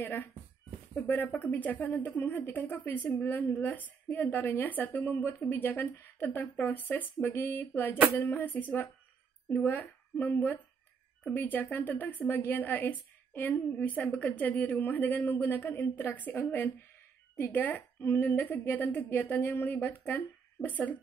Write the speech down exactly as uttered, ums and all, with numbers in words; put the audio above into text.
Daerah. Beberapa kebijakan untuk menghentikan covid sembilan belas diantaranya: satu. Membuat kebijakan tentang proses bagi pelajar dan mahasiswa. Dua. Membuat kebijakan tentang sebagian A S N bisa bekerja di rumah dengan menggunakan interaksi online. Tiga. Menunda kegiatan-kegiatan yang melibatkan peserta.